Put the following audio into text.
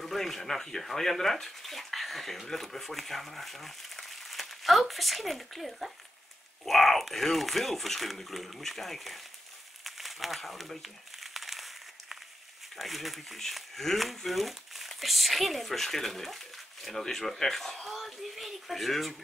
Probleem zijn. Nou, hier, haal jij hem eruit? Ja. Oké, let op hè, voor die camera. Zo. Ook verschillende kleuren. Wauw, heel veel verschillende kleuren. Moet je kijken. Laag houden een beetje. Kijk eens eventjes. Heel veel verschillende. En dat is wel echt Oh, nu weet ik wat heel